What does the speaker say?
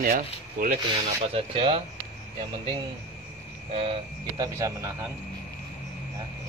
Ya, boleh dengan apa saja, yang penting kita bisa menahan ya.